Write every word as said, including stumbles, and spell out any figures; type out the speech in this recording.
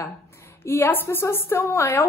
E as pessoas estão, é